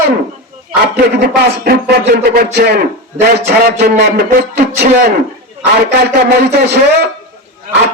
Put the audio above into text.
আপনি কিন্তু 5 ফুট পর্যন্ত করছেন, দেশ ছাড়ার জন্য আপনি প্রস্তুত ছিলেন। আর কালকা মরিচা এসে।